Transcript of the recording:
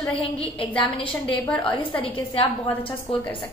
रहेंगी examination day पर और इस तरीके से आप बहुत अच्छा स्कोर कर सकते हैं।